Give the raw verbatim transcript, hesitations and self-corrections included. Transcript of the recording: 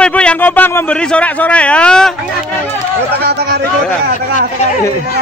Ibu yang kompak memberi sorak-sorai ya. Tengah, tengah, tengah, tengah, tengah.